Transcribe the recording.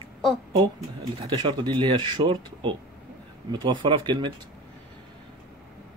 O. O اللي تحتها شرطه دي اللي هي ال short O، متوفرة في كلمة.